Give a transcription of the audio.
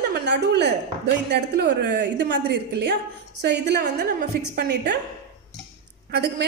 நம்ம நடுவில் இதோ இந்த இடத்துல ஒரு இது மாதிரி இருக்கு இல்லையா, ஸோ இதில் வந்து நம்ம ஃபிக்ஸ் பண்ணிவிட்டு அதுக்கு மேலே.